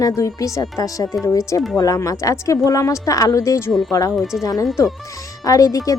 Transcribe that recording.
2 piece, আর তার সাথে রয়েছে ভোলা মাছ। আজকে ভোলা মাছটা আলু দিয়ে ঝোল করা হয়েছে জানেন তো। আর এদিকে